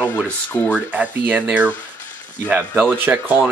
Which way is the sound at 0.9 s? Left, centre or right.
Right.